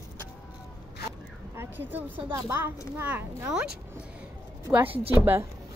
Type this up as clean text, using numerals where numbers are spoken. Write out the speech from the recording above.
Aqui estamos da Barra, na onde? Guaxindiba.